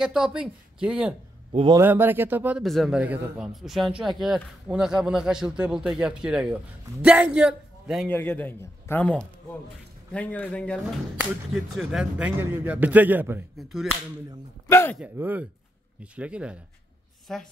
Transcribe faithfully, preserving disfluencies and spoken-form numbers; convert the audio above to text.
Toping, keyin bu bola ham baraka topadi, biz ham baraka topamiz. O'shaning uchun akalar, unaqa bunaqa shilta-bulta gap kerak yo'q. Dangal, dangalga dangal. Tamom. Bo'ldi. Dangal dangalmi? O'tib ketishi, dangalga gap. Bitta gapiring. To'rt yarim millionga. Baraka. Voy. Necha kilo keladi?